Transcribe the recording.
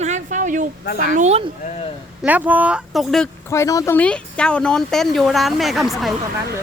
ให้เฝ้าอยู่ฝั่งนู้น เออ แล้วพอตกดึกคอยนอนตรงนี้ เจ้านอนเต้นอยู่ร้านแม่คำใส ตอนนั้นเหลือ